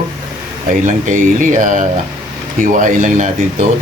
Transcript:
Ayun lang Kaili, hiwain lang natin to.